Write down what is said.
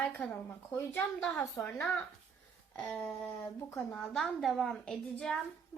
Kanalıma koyacağım. Daha sonra bu kanaldan devam edeceğim.